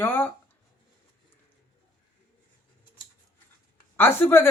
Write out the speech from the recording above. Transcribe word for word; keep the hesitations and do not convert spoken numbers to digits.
அசுப.